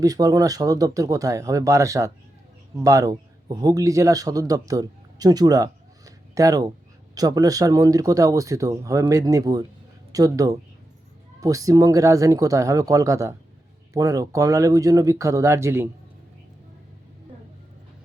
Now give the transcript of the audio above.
24 পরগনার সদর দপ্তর কোথায়? হবে বারাসাত। 12, হুগলি জেলার সদর দপ্তর চুঁচুড়া। 13, চপলেশ্বর মন্দির কোথায় অবস্থিত? হবে মেদিনীপুর। 14, পশ্চিমবঙ্গের রাজধানী কোথায়? হবে কলকাতা। 15, কমলালেবুর জন্য বিখ্যাত দার্জিলিং।